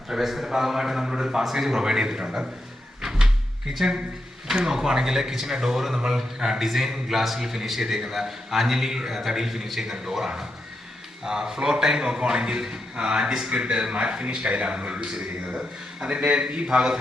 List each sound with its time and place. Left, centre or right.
0.1 s speech: centre
3.0 s cupboard open or close: centre
3.8 s speech: centre